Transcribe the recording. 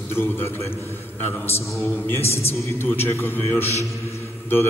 Dakle, nadamo se u ovom mjesecu i tu očekujemo još dodatne.